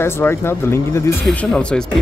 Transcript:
Guys, right now the link in the description also is pinned.